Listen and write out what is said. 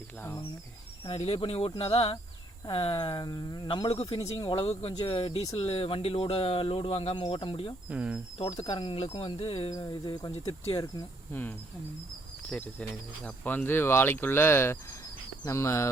ஆமாங்க. ஏன்னா டிலே பண்ணி ஓட்டினா தான் நம்மளுக்கும் ஃபினிஷிங் உழவுக்கு கொஞ்சம் டீசல் வண்டி லோடு வாங்காமல் ஓட்ட முடியும். தோட்டத்துக்காரங்களுக்கும் வந்து இது கொஞ்சம் திருப்தியாக இருக்குங்க. சரி சரி சரி. அப்போ வந்து வாழைக்குள்ளே நம்ம